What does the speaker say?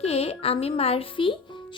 কে আমি মারফি।